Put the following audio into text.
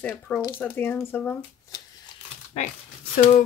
They have pearls at the ends of them. Alright, so